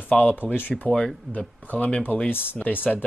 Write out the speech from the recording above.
File a police report. The Colombian police, they said